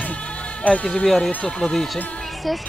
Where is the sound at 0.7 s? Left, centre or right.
Left.